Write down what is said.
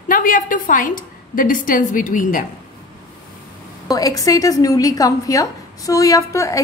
Now we have to find the distance between them. So X8 has newly come here. So you have to